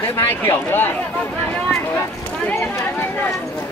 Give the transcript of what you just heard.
Thêm hai kiểu nữa.